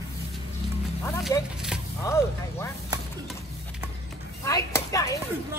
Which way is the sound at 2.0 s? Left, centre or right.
Centre.